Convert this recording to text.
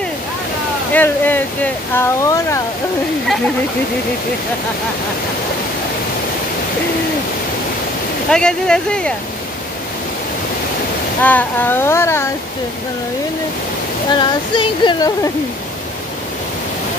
El que ahora. ¿A qué así decía? Ahora, cuando viene a las 5 de la mañana.